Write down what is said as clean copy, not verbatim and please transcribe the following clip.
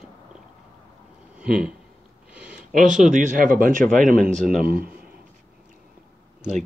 Also, these have a bunch of vitamins in them. Like